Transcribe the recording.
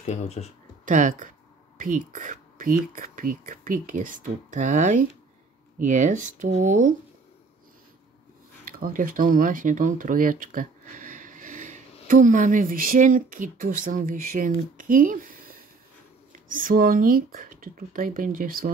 Chociaż. Tak, pik, pik, pik, pik jest tutaj. Jest tu. Chociaż tą właśnie, tą trójeczkę. Tu mamy wisienki, tu są wisienki. Słonik. Czy tutaj będzie słonik?